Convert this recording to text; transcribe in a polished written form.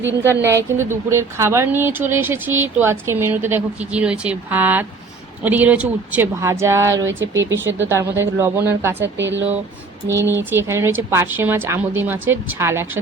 দিনকার ন্যায় কিন্তু দুপুরের খাবার নিয়ে চলে এসেছি। তো আজকে মেনুতে দেখো কি কি রয়েছে। ভাত, ওদিকে রয়েছে উচ্ছে ভাজা, রয়েছে পেঁপে সেদ্ধ, তার মধ্যে লবণ আর কাঁচা তেলও নিয়ে নিয়েছি। এখানে রয়েছে পার্শে মাছ, আমুদি মাছের ঝাল একসাথে।